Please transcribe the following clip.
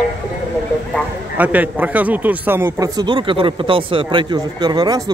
Опять прохожу ту же самую процедуру, которую пытался пройти уже в первый раз, но